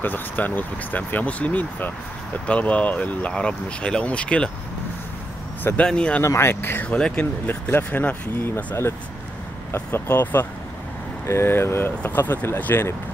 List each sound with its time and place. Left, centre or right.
0.0 s speech: left
5.8 s speech: centre
6.2 s speech: left
6.9 s speech: centre
7.4 s speech: left
9.8 s speech: left